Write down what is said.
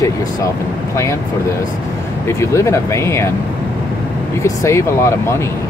Yourself and plan for this. If you live in a van, you could save a lot of money.